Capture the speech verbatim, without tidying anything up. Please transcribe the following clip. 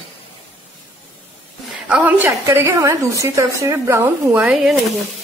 अब हम चेक करेंगे हमारे दूसरी तरफ से भी ब्राउन हुआ है या नहीं।